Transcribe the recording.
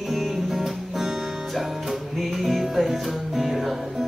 จากตรงนี้ไปจนนิรันดร์